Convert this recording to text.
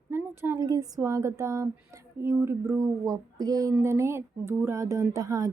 ನನ್ನ ಚಾನಲ್ಗೆ ಸ್ವಾಗತ. ಇವರಿಬ್ಬರು ಒಪ್ಪಿಗೆಯಿಂದನೇ ದೂರ ಆದಂತಹ.